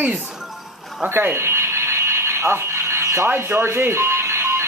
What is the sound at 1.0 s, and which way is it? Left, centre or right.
Alarm, right.